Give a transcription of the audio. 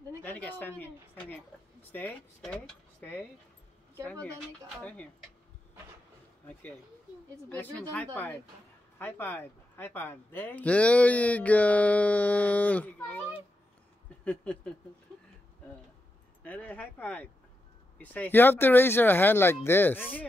Danica, stand here. Stand here. Stay, stay, stay. Stand here. Careful, Danica. Stand here. Okay. It's bigger than High five. Danica. High five. High five. There you go. There you go. Another high five. You say You have to raise your hand like this. Right here.